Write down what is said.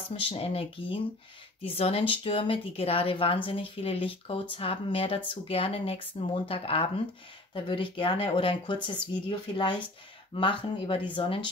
Kosmischen Energien, die Sonnenstürme, die gerade wahnsinnig viele Lichtcodes haben. Mehr dazu gerne nächsten Montagabend. Da würde ich gerne oder ein kurzes Video vielleicht machen über die Sonnenstürme.